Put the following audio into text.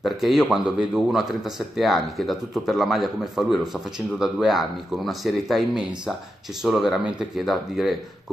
Perché io quando vedo uno a 37 anni che dà tutto per la maglia come fa lui, lo sta facendo da 2 anni, con una serietà immensa, c'è solo veramente che da dire.